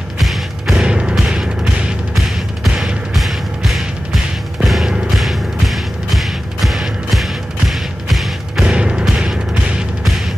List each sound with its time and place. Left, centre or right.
0.2 s music: centre
0.8 s music: centre
8.6 s music: centre